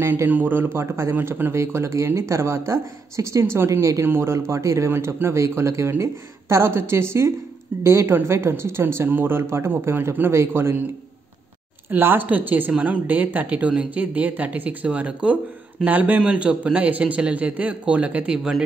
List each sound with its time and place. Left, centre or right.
0.3 s a woman's voice: right
0.7 s speech: right
1.1 s speech: right
11.9 s a woman's voice: right; by 18.6 s centre